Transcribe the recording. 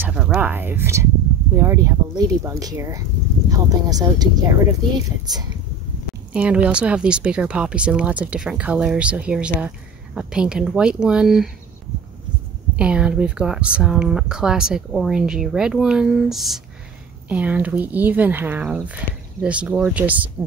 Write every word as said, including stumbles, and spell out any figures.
Have arrived. We already have a ladybug here helping us out to get rid of the aphids. And we also have these bigger poppies in lots of different colors. So here's a, a pink and white one. And we've got some classic orangey red ones. And we even have this gorgeous